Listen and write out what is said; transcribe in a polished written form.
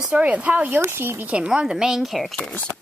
Story of how Yoshi became one of the main characters.